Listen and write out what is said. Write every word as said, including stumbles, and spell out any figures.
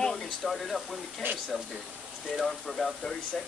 Organ started up when the carousel did. Stayed on for about thirty seconds.